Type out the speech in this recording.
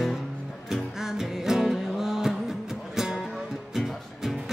I'm the only one.